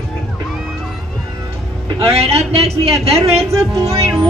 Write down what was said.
All right, up next we have Veterans of Foreign